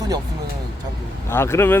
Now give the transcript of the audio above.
돈이 없으면 참. 아, 그러면.